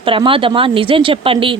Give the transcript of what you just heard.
ప్రమాదమా? నిజం చెప్పండి.